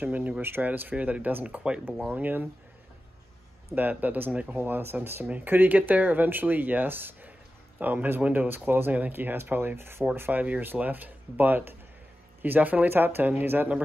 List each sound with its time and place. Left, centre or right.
0.0 s speech: right
3.7 s speech: right
4.6 s speech: right